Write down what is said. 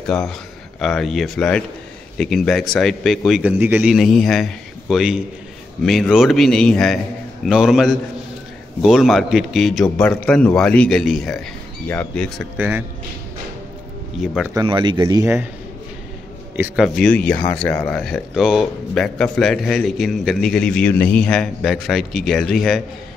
का ये फ्लैट, लेकिन बैक साइड पे कोई गंदी गली नहीं है, कोई मेन रोड भी नहीं है। नॉर्मल गोल मार्केट की जो बर्तन वाली गली है, ये आप देख सकते हैं, ये बर्तन वाली गली है। इसका व्यू यहाँ से आ रहा है। तो बैक का फ्लैट है लेकिन गंदी गली व्यू नहीं है, बैक साइड की गैलरी है।